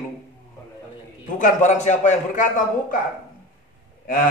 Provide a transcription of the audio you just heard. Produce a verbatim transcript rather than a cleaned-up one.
Bukan barang siapa yang berkata, bukan. Ya.